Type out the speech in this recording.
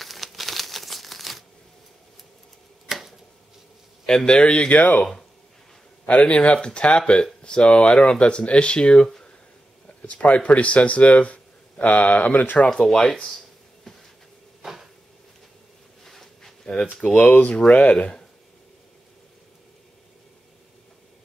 And there you go. I didn't even have to tap it, so I don't know if that's an issue. It's probably pretty sensitive. I'm going to turn off the lights. And it glows red.